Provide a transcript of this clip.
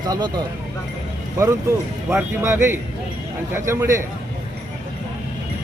चालवत आहोत, परंतु वाढती महागाई आणि त्याच्यामुळे.